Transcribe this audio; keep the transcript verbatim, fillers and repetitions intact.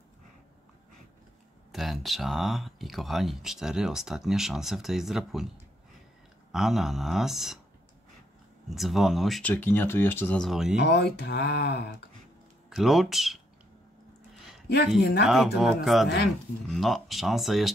Tęcza i kochani, cztery ostatnie szanse w tej zdrapuni. Ananas. Dzwonuś, czy Kinia tu jeszcze zadzwoni? Oj tak. Klucz. Jak nie na tej, to na następny. No, szanse jeszcze.